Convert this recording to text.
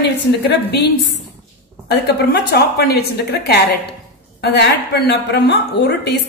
பண்ணி வச்சிருக்கிற பீன்ஸ், அதுக்கப்புறமா சாப் பண்ணி வச்சிருக்கிற கேரட், அதை ஆட் பண்ண அப்புறமா 1 டீஸ்பூன்.